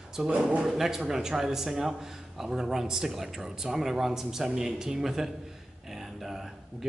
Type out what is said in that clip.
So next we're going to try this thing out. We're going to run stick electrode. So I'm going to run some 7018 with it, and we'll give